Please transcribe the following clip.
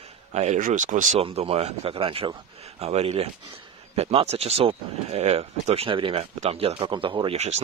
А я лежу и сквозь сон думаю, как раньше говорили, 15 часов в точное время, там где-то в каком-то городе 16.